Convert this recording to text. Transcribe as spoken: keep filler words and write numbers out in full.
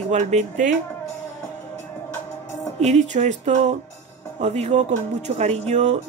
Igualmente. Y dicho esto, os digo con mucho cariño.